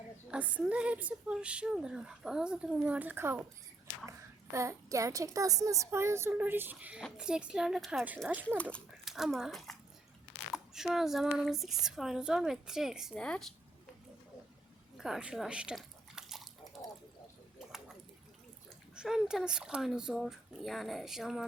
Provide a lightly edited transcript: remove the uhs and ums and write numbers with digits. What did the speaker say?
Aslında hepsi barışçıldır ama bazı durumlarda kavga. Ve gerçekte aslında Spinozorlar hiç T-Rex'lerle karşılaşmadı. Ama şu an zamanımızdaki Spinosaur ve T-Rex'ler karşılaştı. Şu an bir tane Spinosaur, yani zaman.